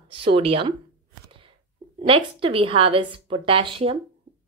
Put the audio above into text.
sodium. Next we have is potassium.